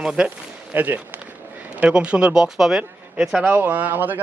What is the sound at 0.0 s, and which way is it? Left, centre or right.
Speech, centre.